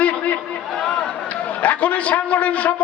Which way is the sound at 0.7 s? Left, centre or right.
Centre.